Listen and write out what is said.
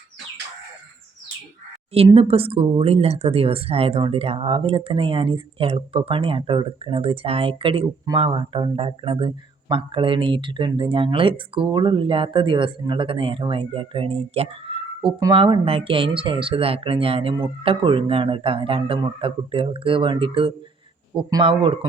ഇന്നിപ്പോൾ സ്കൂളില്ലാത്ത ദിവസമായതുകൊണ്ട് രാവിലെ തന്നെ ഞാൻ എളുപ്പപ്പണിയാട്ടോ എടുക്കണത്. ചായക്കടി ഉപ്പുമാവാട്ടോ ഉണ്ടാക്കണത്. മക്കൾ എണീറ്റിട്ടുണ്ട്. ഞങ്ങൾ സ്കൂളില്ലാത്ത ദിവസങ്ങളിലൊക്കെ നേരം വൈകിയാട്ടോ എണീക്കുക. ഉപ്പുമാവ് ഉണ്ടാക്കി അതിന് ശേഷം ഇതാക്കണം ഞാൻ മുട്ട പുഴുങ്ങാണ് കേട്ടോ. 2 മുട്ട കുട്ടികൾക്ക് വേണ്ടിയിട്ട് ഉപ്പുമാവ് കൊടുക്കും.